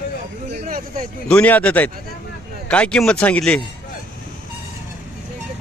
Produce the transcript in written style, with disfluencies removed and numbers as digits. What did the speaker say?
दोन्ही आदत आहेत. काय किंमत सांगितली?